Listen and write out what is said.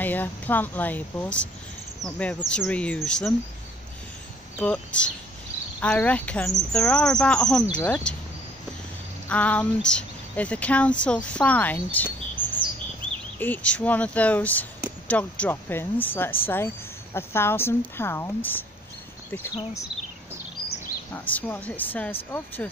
Plant labels, won't be able to reuse them, but I reckon there are about 100, and if the council fined each one of those dog droppings, let's say £1,000, because that's what it says, up to